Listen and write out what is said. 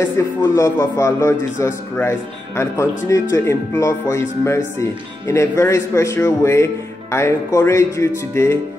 Merciful love of our Lord Jesus Christ and continue to implore for His mercy. In a very special way, I encourage you today.